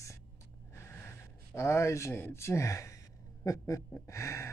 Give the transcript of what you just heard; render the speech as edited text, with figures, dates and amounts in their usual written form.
Ai, gente.